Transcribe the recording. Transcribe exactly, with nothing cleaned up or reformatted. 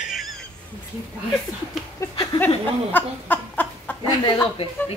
¿Qué pasa? Grande dope.